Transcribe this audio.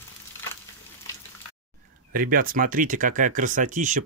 Ребят, смотрите, какая красотища.